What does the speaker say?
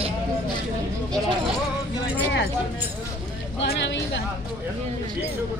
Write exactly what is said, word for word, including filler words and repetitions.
भिक्षुको।